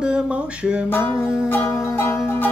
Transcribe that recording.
De mon chemin.